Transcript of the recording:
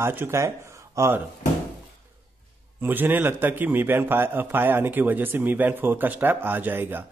आ चुका है और मुझे नहीं लगता कि Mi Band 5 आने की वजह से Mi Band 4 का स्ट्रैप आ जाएगा।